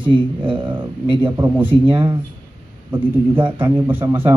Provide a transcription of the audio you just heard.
Media promosinya, begitu juga kami bersama-sama.